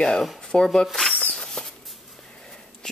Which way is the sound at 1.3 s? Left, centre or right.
Centre.